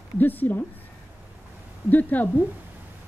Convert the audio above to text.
De silence, de tabou.